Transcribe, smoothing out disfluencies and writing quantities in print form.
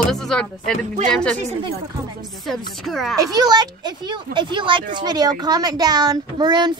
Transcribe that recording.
This is our end of the jam session. Wait, I want to say something for comments. Subscribe. If you like this video, comment down Maroon.